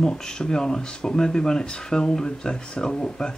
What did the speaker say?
Much, to be honest, but maybe when it's filled with this it'll look better.